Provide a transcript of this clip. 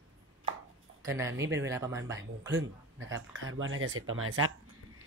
ขณะนี้เป็นเวลาประมาณบ่ายโมงครึ่งนะครับ คาดว่าน่าจะเสร็จประมาณสัก